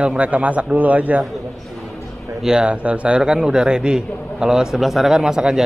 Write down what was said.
Mereka masak dulu aja. Ya, sayur-sayur kan udah ready. Kalau sebelah sana kan masakan.